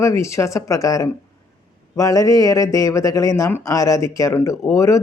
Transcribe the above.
വിശ്വാസപ്രകാരം വളരെയേറെ ദേവതകളെ നാം ആരാധിക്കാറുണ്ട്. ഓരോ.